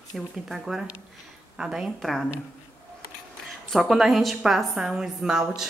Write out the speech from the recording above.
Eu vou pintar agora a da entrada. Só quando a gente passa um esmalte.